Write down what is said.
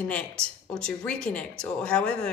Connect or to reconnect or however.